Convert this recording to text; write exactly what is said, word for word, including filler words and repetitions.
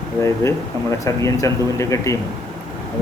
അതായത് നമ്മുടെ ചതിയൻ ചന്തുവിന്റെയൊക്കെ ടീം.